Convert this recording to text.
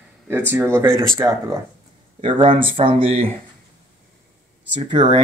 It's your levator scapula. It runs from the superior